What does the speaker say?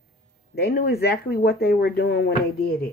They knew exactly what they were doing when they did it.